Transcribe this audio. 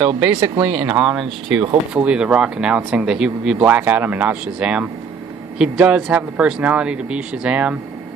So basically, in homage to hopefully The Rock announcing that he would be Black Adam and not Shazam, he does have the personality to be Shazam.